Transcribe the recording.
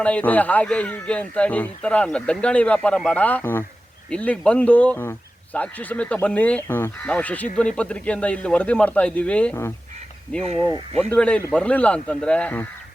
ಇದೆ ಹಾಗೆ ಹೀಗೆ ಅಂತ ಹೇಳಿ ಈ ತರ ಡಂಗಾಣಿ ವ್ಯಾಪಾರ ಮಾಡ. ಇಲ್ಲಿಗೆ ಬಂದು ಸಾಕ್ಷಿ ಸಮೇತ ಬನ್ನಿ. ನಾವು ಶಶಿಧ್ವನಿ ಪತ್ರಿಕೆಯಿಂದ ಇಲ್ಲಿ ವರದಿ ಮಾಡ್ತಾ ಇದ್ದೀವಿ. ನೀವು ಒಂದು ವೇಳೆ ಇಲ್ಲಿ ಬರಲಿಲ್ಲ ಅಂತಂದ್ರೆ.